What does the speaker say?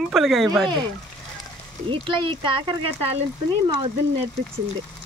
సింపుల్గా అయిపోద్ది. ఇట్లా ఈ కాకరకాయ తాలింపుని మా వదిన నేర్పించింది.